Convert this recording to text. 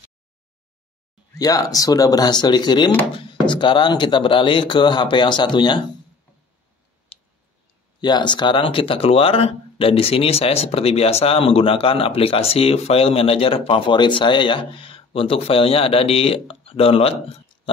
Ya, sudah berhasil dikirim. Sekarang kita beralih ke HP yang satunya. Ya, sekarang kita keluar dan di sini saya seperti biasa menggunakan aplikasi File Manager favorit saya ya. Untuk filenya ada di download.